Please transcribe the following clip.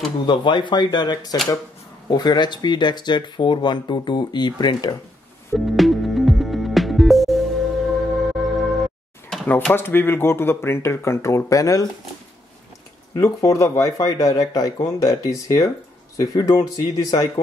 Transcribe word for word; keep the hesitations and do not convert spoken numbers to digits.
To do the Wi-Fi Direct setup of your H P DeskJet four one two two E printer. Now first we will go to the printer control panel. Look for the Wi-Fi Direct icon that is here. So if you don't see this icon,